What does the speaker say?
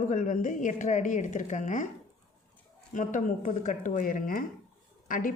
அளவுகள் வந்து 8.5 அடி எடுத்திருக்காங்க. மொத்தம் 30 கட்டு ஒயருங்க. அடி.